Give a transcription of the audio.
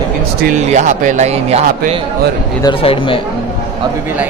लेकिन स्टिल यहाँ पे लाइन, यहाँ पे और इधर साइड में अभी भी लाइन।